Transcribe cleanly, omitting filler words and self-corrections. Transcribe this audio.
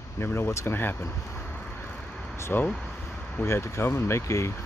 You never know what's going to happen. So we had to come and make a